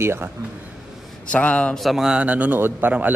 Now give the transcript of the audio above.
Ka. Sa mga nanonood, para alam.